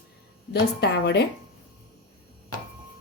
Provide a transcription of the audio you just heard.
દસ્તા વડે.